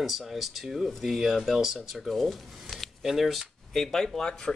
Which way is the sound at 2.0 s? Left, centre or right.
Centre.